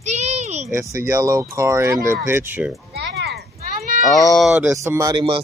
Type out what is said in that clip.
It's a yellow car in the picture. Oh, that somebody must.